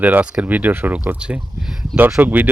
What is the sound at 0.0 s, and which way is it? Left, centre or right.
Speech, right.